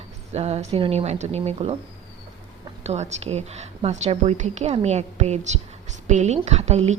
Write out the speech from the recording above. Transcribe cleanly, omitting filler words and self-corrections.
Synonym, antonym এগুলো। তো আজকে মাস্টার বই থেকে আমি এক পেজ স্পেলিং খাতায়।